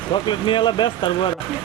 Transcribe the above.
Chocolate নিয়ে এলা ব্যস্ত।